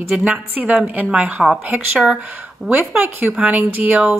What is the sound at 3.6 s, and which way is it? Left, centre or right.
Speech, right.